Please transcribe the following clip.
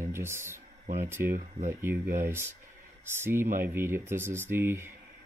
And just wanted to let you guys see my video. This is the